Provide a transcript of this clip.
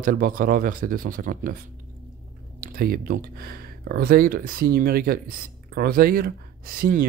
Al-Baqarah, verset 259. Donc, Uzair signe